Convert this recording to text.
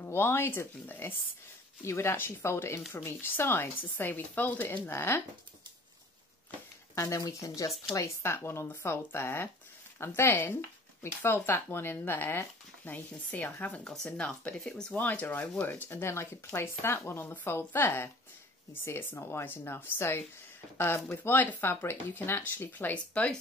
Wider than this, you would actually fold it in from each side. So say we fold it in there, and then we can just place that one on the fold there, and then we fold that one in there. Now you can see I haven't got enough, but if it was wider I would, and then I could place that one on the fold there. You see it's not wide enough. So with wider fabric you can actually place both